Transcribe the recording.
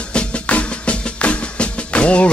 All.